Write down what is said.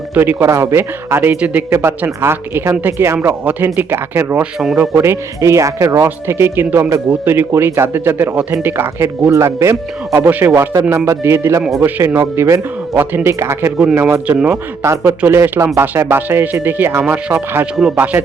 তৈরি করা হবে। আর এই যে দেখতে পাচ্ছেন আখ, এখান থেকে আমরা অথেন্টিক আখের রস সংগ্রহ করে এই আখের রস থেকেই কিন্তু আমরা গুড় তৈরি করি। যাদের যাদের অথেন্টিক আখের গুড় লাগবে অবশ্যই হোয়াটসঅ্যাপ নাম্বার দিয়ে দিলাম, অবশ্যই নক দিবেন অথেন্টিক আখের গুড় নেওয়ার জন্য। তারপর চলে আসলাম বাসায়। বাসায় এসে দেখি আমার সব হাঁসগুলো বাসায়।